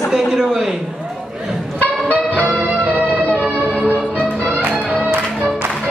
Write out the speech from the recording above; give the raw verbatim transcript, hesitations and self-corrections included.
Take it away.